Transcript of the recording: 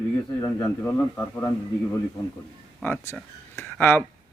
গেছে, এটা আমি জানতে পারলাম। তারপর আমি দিদিকে বলি, ফোন করি। আচ্ছা।